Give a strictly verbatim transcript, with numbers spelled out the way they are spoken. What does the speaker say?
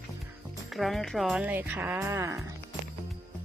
ร้อนๆเลยค่ะ